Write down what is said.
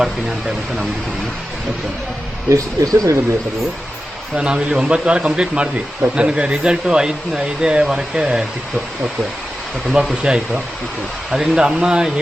ಮಾಡ್ತೀನಿ ಅಂತ ಹೇಳ್ಬಿಟ್ಟು ನಂಬಿದ್ದೀನಿ. ಓಕೆ, ಎಷ್ಟೇ ಸರಿ ಬಂದಿದೆ ಸರ್ ನೀವು? ಸೊ ನಾವಿಲ್ಲಿ 9 ವಾರ ಕಂಪ್ಲೀಟ್ ಮಾಡಿದ್ವಿ. ನನಗೆ ರಿಸಲ್ಟು 5ನೇ ವಾರಕ್ಕೆ ಸಿಕ್ತು. ಸೊ ತುಂಬ ಖುಷಿ ಆಯಿತು. ಅದರಿಂದ ಅಮ್ಮ.